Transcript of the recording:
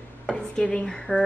Is giving her